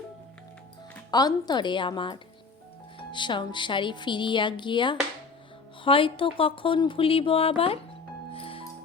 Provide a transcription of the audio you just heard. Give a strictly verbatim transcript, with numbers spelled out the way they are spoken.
অন্তরে আমার। সংসারে ফিরিয়া গিয়া হয়তো কখন ভুলিব আবার।